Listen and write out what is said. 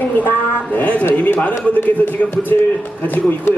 입니다. 네, 자, 이미 많은 분들께서 지금 부채를 가지고 있고요.